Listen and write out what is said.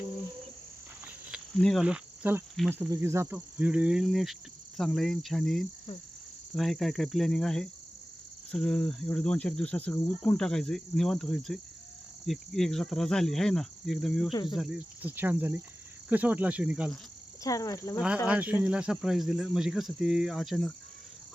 निघालो, चला मस्तपैकी जातो. व्हिडिओ येईल नेक्स्ट, चांगला येईन, छान येईन. तर आहे काय काय प्लॅनिंग आहे सगळं एवढं 2-4 दिवसात सगळं उरकून टाकायचं आहे, निवांत व्हायचं. एक एक जत्रा झाली आहे ना, एकदम व्यवस्थित झाली, तर छान झाली. कसं वाटलं अश्विनी काल? छान वाटलं, मस्त वाटलं. अश्विनीला सरप्राईज दिलं, म्हणजे कसं ते अचानक.